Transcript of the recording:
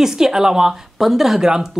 इसके अलावा 15 ग्राम।